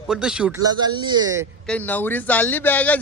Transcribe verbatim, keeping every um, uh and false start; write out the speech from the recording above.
पण तू शूटला चालली आहे, काही नवरी चालली बॅगा.